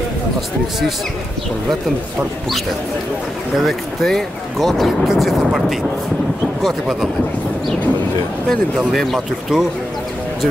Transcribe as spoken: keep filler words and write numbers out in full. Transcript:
As të mjekësisë, por vetëm për pushtet. Edhe këte gati të gjitha partitë, gati pa dallim. Me një dallim aty këtu.